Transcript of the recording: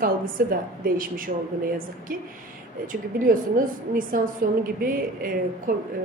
Algısı da değişmiş oldu ne yazık ki. Çünkü biliyorsunuz Nisan sonu gibi.